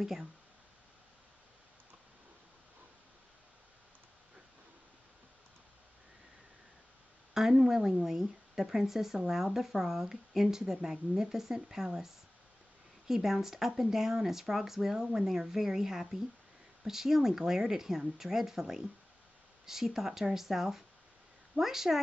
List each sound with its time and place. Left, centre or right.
7.6 s speech: centre